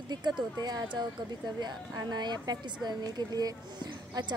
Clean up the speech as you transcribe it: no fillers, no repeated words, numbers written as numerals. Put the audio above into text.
दिक्कत होते हैं, आ जाओ कभी कभी आना या प्रैक्टिस करने के लिए अच्छा।